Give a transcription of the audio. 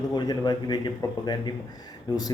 കോടി ചിലവാക്കി വലിയ പ്രൊപ്പഗാൻഡയും ലൂസി.